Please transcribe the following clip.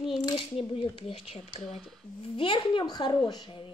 Мне нижний будет легче открывать. В верхнем хорошая.